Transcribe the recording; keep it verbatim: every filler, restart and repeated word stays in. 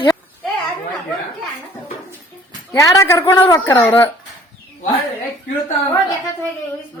ಯಾರ ಕರ್ಕೊಂಡವ್ರು ಹೊಕ್ಕಾರ ಅವ್ರ. ಒಳ್ಳೆ ಕೀಳ್ತಾನ. ಹೋಗಿ.